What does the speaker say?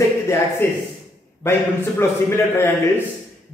The axis by principle of similar triangles.